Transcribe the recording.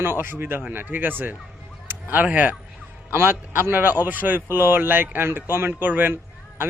অসুবিধা হয় না, ঠিক আছে? আর হ্যাঁ, আমাকে আপনারা অবশ্যই follow, like and comment করবেন। আমি।